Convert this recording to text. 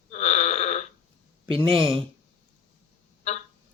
പിന്നെ.